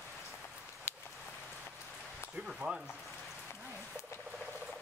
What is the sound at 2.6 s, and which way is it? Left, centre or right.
Speech, centre.